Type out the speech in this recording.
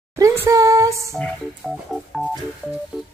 Princess!